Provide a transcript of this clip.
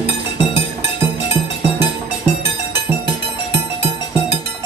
(no speech)